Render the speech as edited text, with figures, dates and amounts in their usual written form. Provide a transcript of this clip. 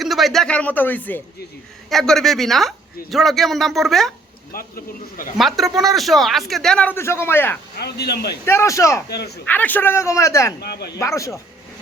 কিন্তু ভাই দেখার মতো হয়েছে। জি জি। একবার বেবি না? জোড়া কেমন দাম পড়বে? মাত্র 1500 টাকা। মাত্র 1500। আজকে দেন আরো 200 কমায়া। আরো দিলাম ভাই। 1300। 1300। আরেকশো টাকা কমায়া দেন। না ভাই। 1200।